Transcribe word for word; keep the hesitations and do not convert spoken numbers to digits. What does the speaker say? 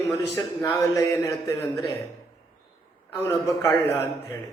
ಮನುಷ್ಯರು ನಾವೆಲ್ಲ ಏನು ಹೇಳ್ತೇವೆ ಅಂದರೆ ಅವನೊಬ್ಬ ಕಳ್ಳ ಅಂತ ಹೇಳಿ.